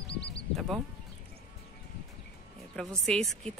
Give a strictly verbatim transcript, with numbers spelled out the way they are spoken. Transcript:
Tá bom? É pra vocês que